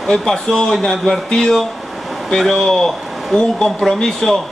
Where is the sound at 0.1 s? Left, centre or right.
Centre.